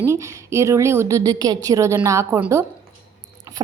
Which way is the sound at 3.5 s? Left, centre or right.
Centre.